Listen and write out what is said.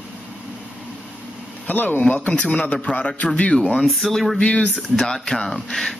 Hello and welcome to another product review on sillyreviews.com.